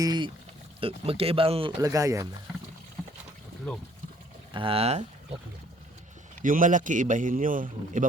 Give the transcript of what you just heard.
Magkaiba ang lagayan. Tatlo. Ha? Tatlo. Yung malaki ibahin nyo. Iba.